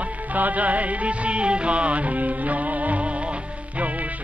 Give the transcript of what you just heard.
嘎在你心坎里哟。又是。